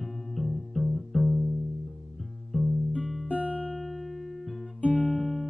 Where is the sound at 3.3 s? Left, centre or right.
Right.